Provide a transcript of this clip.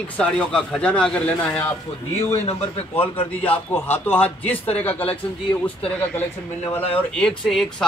साड़ियों का खजाना अगर लेना है आपको दिए हुए नंबर पे कॉल कर दीजिए, आपको हाथों हाथ जिस तरह का कलेक्शन चाहिए उस तरह का कलेक्शन मिलने वाला है। और एक से एक।